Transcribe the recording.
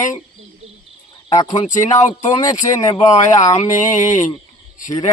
এখন চিনাও তুমি চিনব আমি। শিরে।